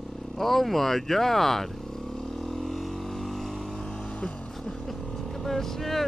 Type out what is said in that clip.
Oh my God. Look at that shit.